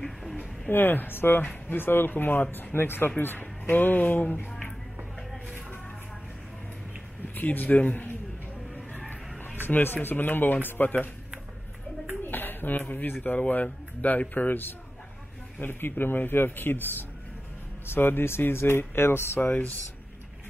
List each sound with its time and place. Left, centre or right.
0.7 s speech: left
4.5 s a sound: centre
7.3 s speech: left
9.7 s speech: left
12.3 s a sound: left
13.2 s speech: left
19.5 s speech: left